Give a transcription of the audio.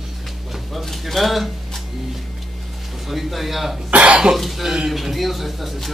Bueno, antes que nada, y pues ahorita ya todos ustedes bienvenidos a esta sesión.